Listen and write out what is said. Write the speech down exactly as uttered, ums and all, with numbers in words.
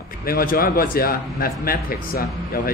另外仲有一個字啊，mathematics 啊，又係。